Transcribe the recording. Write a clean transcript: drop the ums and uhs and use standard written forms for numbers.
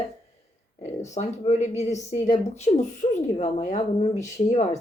Sanki böyle birisiyle, bu kişi mutsuz gibi ama ya bunun bir şeyi var.